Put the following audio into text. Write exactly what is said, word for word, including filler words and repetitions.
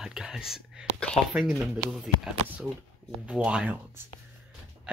Guys, coughing in the middle of the episode, wild.